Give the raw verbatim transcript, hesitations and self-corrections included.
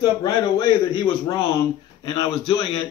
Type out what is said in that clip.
Up right away that he was wrong and I was doing it.